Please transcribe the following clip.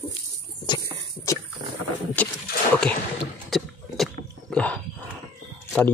Cek, cek, cek. Oke. Cek, cek. Ah. Tadi.